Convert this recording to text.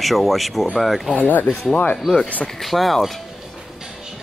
Sure why she brought a bag. Oh, I like this light. Look, it's like a cloud.